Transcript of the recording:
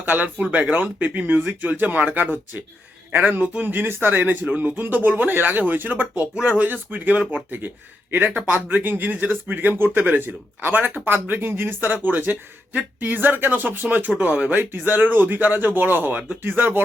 Colourful background, peppy music চলছে, মারকাট হচ্ছে। একটা নতুন জিনিস তারা এনেছিল, নতুন তো বলবো না, এর আগে হয়েছিল, বাট পপুলার হয়েছে স্কুইড গেমের পর থেকে। এটা একটা পাথ ব্রেকিং জিনিস যেটা স্কুইড গেম করতে পেরেছিল। আবার একটা পাথ ব্রেকিং জিনিস তারা করেছে যে টিজার কেন সবসময় ছোট হবে ভাই, টিজারেরও অধিকার আছে বড় হওয়ার। তো টিজার বড়।